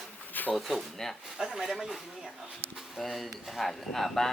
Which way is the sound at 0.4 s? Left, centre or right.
Left.